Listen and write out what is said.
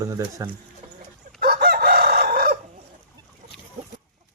Darshan.